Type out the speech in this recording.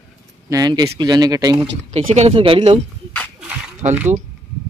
नयन के स्कूल जाने का टाइम हो चुका। कैसे करे सर गाड़ी लो फालतू।